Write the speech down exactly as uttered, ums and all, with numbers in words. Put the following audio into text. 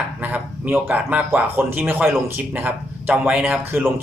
นะครับ มีโอกาสมากกว่าคนที่ไม่ค่อยลงคลิปนะครับจำไว้นะครับคือลง